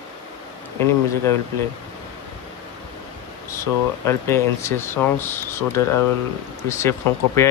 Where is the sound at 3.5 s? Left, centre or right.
Centre.